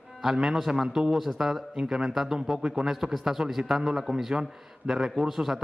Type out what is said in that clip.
Al menos se mantuvo, se está incrementando un poco y con esto que está solicitando la Comisión de Recursos a